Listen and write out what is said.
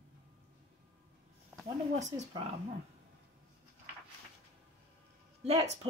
Wonder what's his problem. Let's put.